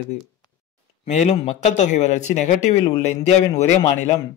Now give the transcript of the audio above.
மேலும் மக்கள் தொகை வளர்ச்சி நெகட்டிவில் உள்ள இந்தியாவின் ஒரே மாநிலம்.